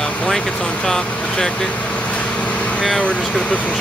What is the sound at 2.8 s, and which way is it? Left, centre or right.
Speech, centre.